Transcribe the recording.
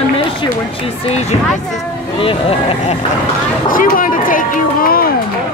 Miss you when she sees you. She wanted to take you home.